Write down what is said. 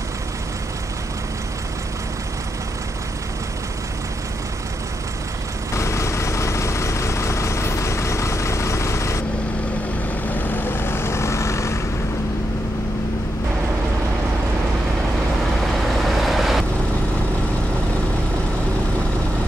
(no speech)